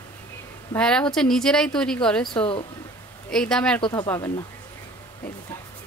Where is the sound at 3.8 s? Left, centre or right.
Centre.